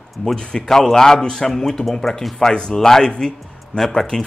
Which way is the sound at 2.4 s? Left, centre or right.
Centre.